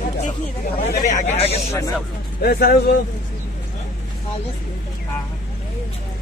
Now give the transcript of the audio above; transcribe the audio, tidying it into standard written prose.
देखिए।